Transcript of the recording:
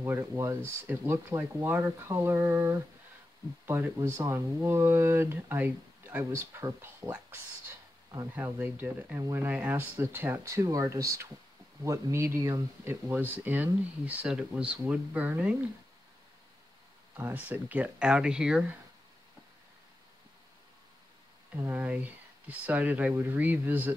What it was. It looked like watercolor, but it was on wood. I was perplexed on how they did it. And when I asked the tattoo artist what medium it was in, he said it was wood burning. I said, get out of here. And I decided I would revisit